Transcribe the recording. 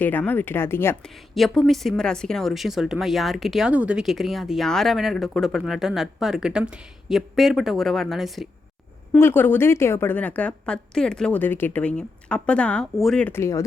தேடாமல் விட்டுடாதீங்க. எப்பவுமே சிம்ம ராசிக்கு நான் ஒரு விஷயம் சொல்லட்டுமா? யார்கிட்டயாவது உதவி கேட்குறீங்க, அது யாராக வேணா இருக்கட்டும், கூட பிறந்தவங்களாகட்டும், நட்பாக இருக்கட்டும், எப்பேற்பட்ட உறவாக இருந்தாலும் சரி, உங்களுக்கு ஒரு உதவி தேவைப்படுதுனாக்கா 10 இடத்துல உதவி கேட்டு வைங்க. அப்போ தான் ஒரு இடத்துலையாவது.